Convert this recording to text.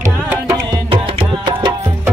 जाने।